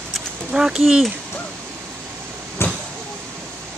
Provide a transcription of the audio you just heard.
Rocky!